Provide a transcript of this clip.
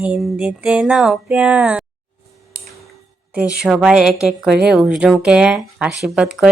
হিন্দিতে নাও প্যার। তে সবাই এক এক করে উজডমকে আশীর্বাদ করে।